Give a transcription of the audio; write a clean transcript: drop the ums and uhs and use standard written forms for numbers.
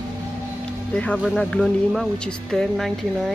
They have an aglonema, which is $10.99.